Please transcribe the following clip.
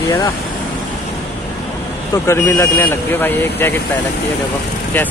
है ना, तो गर्मी लगने लग गई भाई। एक जैकेट पहन रखी है देखो कैसे।